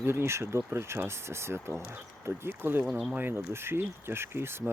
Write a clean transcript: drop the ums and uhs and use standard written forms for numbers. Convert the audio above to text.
Вірніше, до причастя святого. Тоді, коли вона має на душі тяжкий смерть.